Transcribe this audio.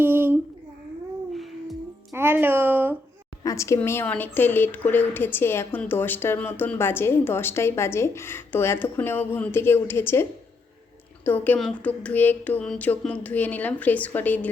Hello. আজকে মেয়ে অনেকটাই লেট করে উঠেছে, এখন 10টার মতন বাজে, 10টাই বাজে। তো এতক্ষণে ও ঘুম থেকে উঠেছে। তো ওকে মুখ টুক ধুয়ে একটু চোখ মুখ ধুয়ে নিলাম, ফ্রেশ করিয়ে দিলাম।